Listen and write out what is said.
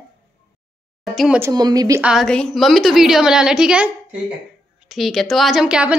हूँ। अच्छा मम्मी भी आ गई। मम्मी तू वीडियो बनाना, ठीक है? ठीक है। ठीक है, तो आज हम क्या बना